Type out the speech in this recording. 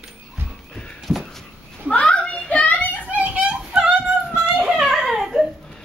Mommy, Daddy's making fun of my head!